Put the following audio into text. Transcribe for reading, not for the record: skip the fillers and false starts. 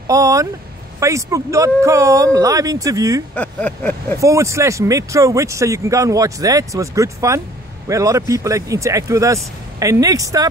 On facebook.com live interview /MetroWitch, so you can go and watch that. It was good fun. We had a lot of people that interact with us. And next up,